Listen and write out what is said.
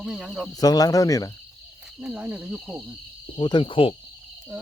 มีหยังดอก สองหลังเท่านี้นะ นั่นหลังนี่ก็อยู่โคกนั่น โอ้ทั้งโคก